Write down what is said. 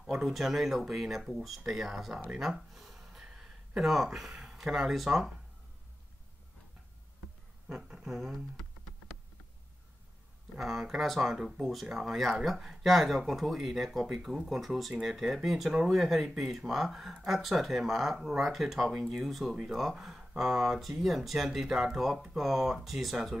Auto generate လုပ်ပေးနေ post 100စာလေးနော်။အဲ့တော့ခဏလေးစောင့်အာခဏဆောင်တူ post အောင်ရပြီနော်။ရရင်ကျွန်တော် control A နဲ့ copy ကူ control C နဲ့ထည့်ပြီးရင်ကျွန်တော်တို့ရဲ့ heritage page မှာ access ထဲမှာ right click ထောက်ပြီး new ဆိုပြီးတော့gem gendata.json ဆို။